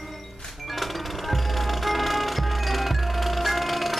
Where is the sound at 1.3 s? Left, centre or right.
Centre.